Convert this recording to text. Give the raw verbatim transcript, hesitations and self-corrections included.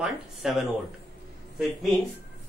point seven volt. So it means